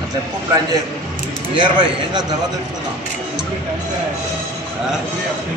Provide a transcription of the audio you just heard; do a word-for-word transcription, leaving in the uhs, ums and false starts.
అట్లా ఎప్పుడు ప్లాన్ చేయకు. నియర్ బై ఏం కాదు, తర్వాత పెట్టుకుందాం. ఆ?